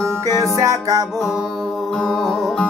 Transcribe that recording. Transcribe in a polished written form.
Que se acabó.